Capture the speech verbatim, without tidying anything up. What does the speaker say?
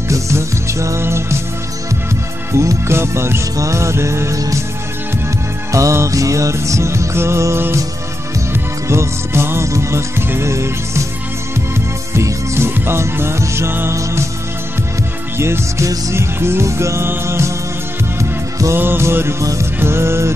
Կզղջա ու կապաշխարե աղի արցունքով կողբամ մեղքերս պիղծ ու անարժան ես քեզի կուգամ ողորմած։